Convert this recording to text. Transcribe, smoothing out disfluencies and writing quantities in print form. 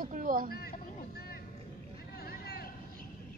Keluar.